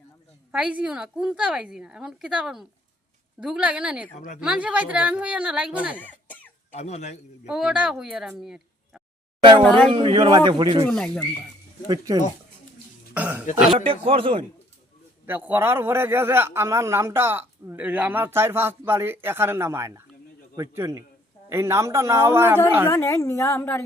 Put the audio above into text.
পাইছিও না, কোনটা পাইছি না। এখন কিতা করবো? দুঃখ লাগে না নি? মানুষে পাইতরা, আমি হইয়া না লাগবো না নি? ওটা হইয়ার আমি আর কি। অরুণ ইয়ের মাঝে পড়ি রইছে। বুঝছেন? ঠিক করছুন। তে করার পরে গেছে আমার নামটা, আমার চার পাঁচ বাড়ি এখানে নামায় না, বুঝছেন নি? এই নামটা না হওয়ায় আমরা নিয়া আমরা।